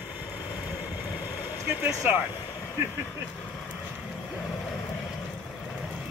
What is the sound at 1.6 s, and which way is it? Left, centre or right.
Speech, right.